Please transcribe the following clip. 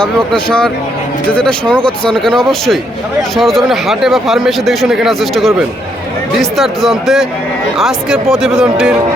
গাভী বকনা সার যে যেটা সংগ্রহ করতে চান কেন অবশ্যই সরজমিনে হাটে বা ফার্মে এসে দেখে শুনে কেনার চেষ্টা করবেন। বিস্তারিত জানতে আজকের প্রতিবেদনটির।